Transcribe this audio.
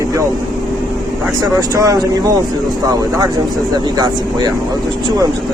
Piątek. Tak se rozciąłem, że mi wąsy zostały, tak, żebym se z nawigacji pojechał, ale to już czułem, że to